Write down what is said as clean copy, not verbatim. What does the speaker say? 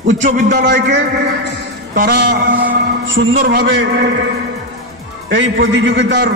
উচ্চ বিদ্যালয়কে তারা সুন্দরভাবে এই প্রতিযোগিতার।